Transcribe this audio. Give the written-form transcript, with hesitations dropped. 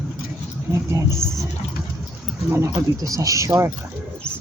Ayan guys. Dumaan ako dito sa short.